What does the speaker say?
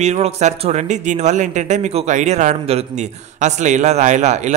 మీరు కూడా ఒకసారి చూడండి. దీనివల్ల ఏంటంటే మీకు ఒక ఐడియా రావడం జరుగుతుంది, అసలు ఇలా రాయాలా, ఇలా.